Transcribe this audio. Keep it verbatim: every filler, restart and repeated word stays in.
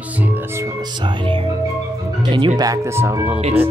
See this from the side here. Can you back this out a little bit?